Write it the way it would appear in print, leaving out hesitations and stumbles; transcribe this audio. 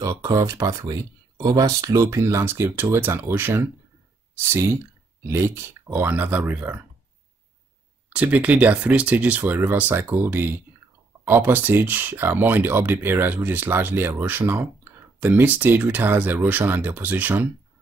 Or curved pathway over sloping landscape towards an ocean, sea, lake, or another river. Typically, there are three stages for a river cycle. The upper stage, more in the updip areas, which is largely erosional. The mid stage, which has erosion and deposition.